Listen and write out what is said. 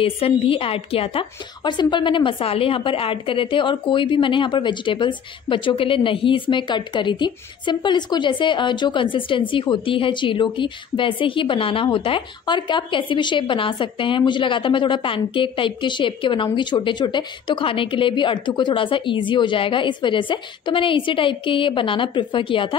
बेसन भी ऐड किया था और सिंपल मैंने मसाले यहाँ पर ऐड करे थे और कोई भी मैंने यहाँ पर वेजिटेबल्स बच्चों के लिए नहीं इसमें कट करी थी। सिंपल इसको जैसे जो कंसिस्टेंसी होती है चीलों की वैसे ही बनाना होता है और आप कैसे भी शेप बना सकते हैं। मुझे लगा था मैं थोड़ा पैनकेक टाइप के शेप के बनाऊंगी छोटे छोटे, तो खाने के लिए भी अर्थू को थोड़ा सा ईजी हो जाएगा, इस वजह से तो मैंने इसी टाइप के ये बनाना प्रेफर किया था।